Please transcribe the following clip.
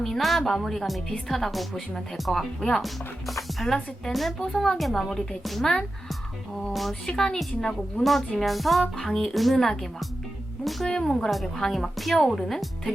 이나 마무리감이 비슷하다고 보시면 될 것 같고요. 발랐을 때는 뽀송하게 마무리되지만 시간이 지나고 무너지면서 광이 은은하게 막 몽글몽글하게 광이 막 피어오르는 되게